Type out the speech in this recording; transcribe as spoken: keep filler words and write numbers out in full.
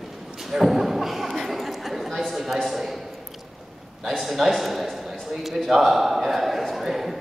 There we go. Nicely, nicely. Nicely, nicely, nicely, nicely. Good job. Yeah, that's great.